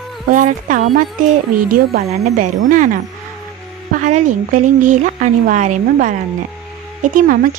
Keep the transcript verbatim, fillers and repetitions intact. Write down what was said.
ඔයාලට තවමත් ඒ වීඩියෝ බලන්න බැරි වුණා නම් පහළ ලින්ක් වලින් ගිහිලා අනිවාර්යයෙන්ම බලන්න. ඉතින් මම.